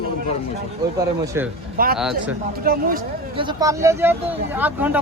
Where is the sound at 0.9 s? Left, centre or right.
Centre.